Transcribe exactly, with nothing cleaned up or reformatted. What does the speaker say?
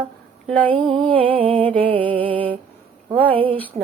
લઈએ રે. વૈષ્ણવ.